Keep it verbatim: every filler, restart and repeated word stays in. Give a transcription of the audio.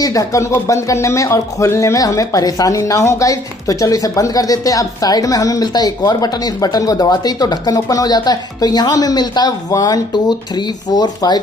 इस ढक्कन को बंद करने में और खोलने में हमें परेशानी ना हो गाइस। तो चलो इसे बंद कर देते हैं। अब साइड में हमें मिलता है एक और बटन, इस बटन को दबाते ही तो ढक्कन ओपन हो जाता है। तो यहाँ हमें मिलता है one two three four five।